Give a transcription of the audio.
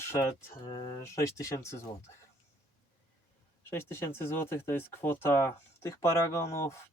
Szedł 6000 zł. 6000 zł to jest kwota tych paragonów.